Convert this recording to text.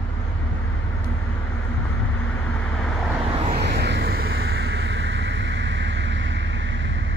(no speech)